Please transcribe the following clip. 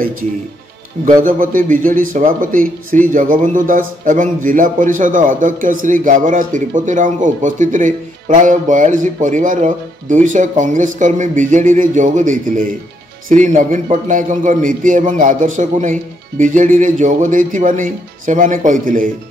ଯାଇଛି। ଗଜପତି ବିଜେଡି ସଭାପତି ଶ୍ରୀ ଜଗବନ୍ଧୁ ଦାସ ଏବଂ ଜିଲ୍ଲା ପରିଷଦ ଅଧ୍ୟକ୍ଷ ଶ୍ରୀ ଗାବରା ତିରୁପତି ରାଓଙ୍କ ଉପସ୍ଥିତିରେ ପ୍ରାୟ 42 ପରିବାରର 200 କଂଗ୍ରେସ କର୍ମୀ ବିଜେଡିରେ ଯୋଗ ଦେଇଥିଲେ। ଶ୍ରୀ ନବୀନ ପଟ୍ଟନାୟକଙ୍କ ନୀତି ଏବଂ ଆଦର୍ଶକୁ ନେଇ ବିଜେଡିରେ ଯୋଗ ଦେଇଥିବା ନେଇ ସେମାନେ କହିଥିଲେ।